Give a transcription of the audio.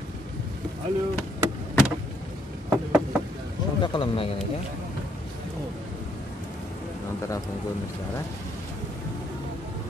Alo. Shumka qilinmagan ekan. Yon tarafini ko'rinishlari.